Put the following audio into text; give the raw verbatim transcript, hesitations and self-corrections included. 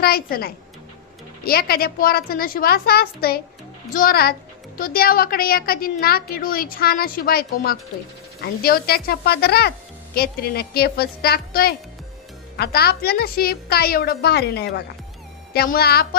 राहायचं नाही. एखाद्या पोराचं नशीब असं असतंय जोरात, तो देवाकडे एखादी नाकी डोळी छान अशी बायको मागतोय आणि देव त्याच्या पदरात कॅटरीना कैफच टाकतोय. आता आपलं नशीब काय एवढं भारी नाही बघा, त्यामुळे आपण.